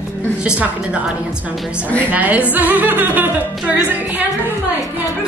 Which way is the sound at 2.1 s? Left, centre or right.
Right.